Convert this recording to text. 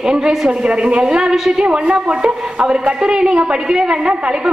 என்றே சொல்கிறார். இந்த எல்லா விஷயத்தையும் ஒன்னா போட்டு அவர் கட்டுரையை நீங்க படிக்கவே வேண்டாம், தலைப்பு.